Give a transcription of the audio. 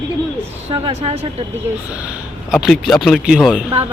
সকাল 7:30টার দিকে হয়েছে। আপনার কি হয়? বাবা।